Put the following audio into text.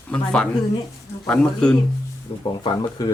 มันฝัน คืนนี้ ฝันเมื่อคืน ลุงป๋องฝันเมื่อคืน